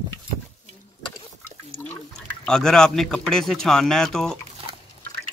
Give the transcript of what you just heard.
अगर आपने कपड़े से छानना है तो।